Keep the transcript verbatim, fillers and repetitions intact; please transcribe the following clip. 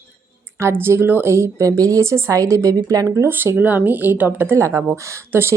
আর যেগুলো এই বেরিয়েছে সাইডে বেবি প্ল্যান্টগুলো, সেগুলো আমি এই টবটাতে লাগাবো। তো সেই।